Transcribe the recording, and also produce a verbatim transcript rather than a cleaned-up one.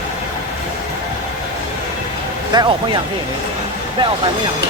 ได้ออกเมื่ออย่างพี่ ได้ออกไปเมื่ออย่างพี่